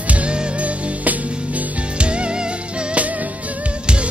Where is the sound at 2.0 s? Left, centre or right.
Right.